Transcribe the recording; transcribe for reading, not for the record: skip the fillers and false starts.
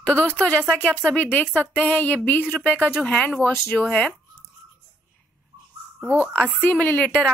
तो दोस्तों जैसा कि आप सभी देख सकते हैं, ये 20 रुपए का जो हैंड वॉश जो है वो 80 मिलीलीटर।